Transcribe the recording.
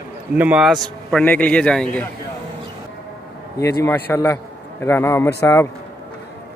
नमाज़ पढ़ने के लिए जाएंगे। ये जी माशाल्लाह राना आमिर साहब।